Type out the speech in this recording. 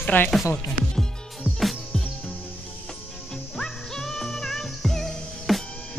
Try असा होतो आहे.